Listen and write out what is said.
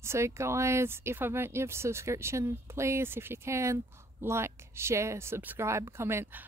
So guys, if I've earned your subscription, please, if you can, like, share, subscribe, comment.